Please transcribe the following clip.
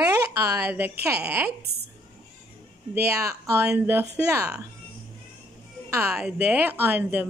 Where are the cats? They are on the floor. Are they on the